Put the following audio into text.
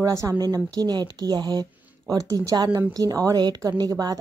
थोड़ा सा हमने नमकीन ऐड किया है और 3-4 नमकीन और ऐड करने के बाद।